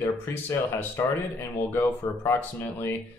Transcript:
Their pre-sale has started and will go for approximately